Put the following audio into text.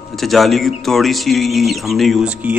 अच्छा, जाली थोड़ी सी हमने यूज़ की।